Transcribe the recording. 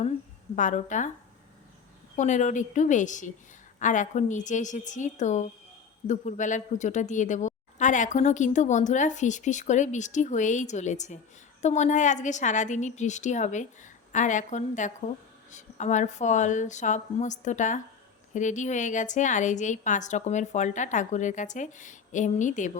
12টা 15-র একটু বেশি। আর এখন নিচে এসেছি, তো দুপুরবেলার পুজোটা দিয়ে দেবো। আর এখনও কিন্তু বন্ধুরা ফিস ফিস করে বৃষ্টি হয়েই চলেছে, তো মনে হয় আজকে সারাদিনই বৃষ্টি হবে। আর এখন দেখো আমার ফল সমস্তটা রেডি হয়ে গেছে। আর এই যে এই 5 রকমের ফলটা ঠাকুরের কাছে এমনি দেব।